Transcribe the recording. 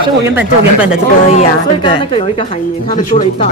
所以我原本就原本的这个而已啊，所以刚刚那个有一个海绵，他们多了一道。